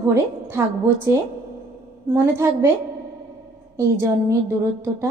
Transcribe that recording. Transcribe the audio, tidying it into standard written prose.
ভরে থাকবো চেয়ে। মনে থাকবে এই জন্মের দূরত্বটা।